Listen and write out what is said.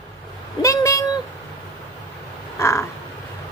Ding ding.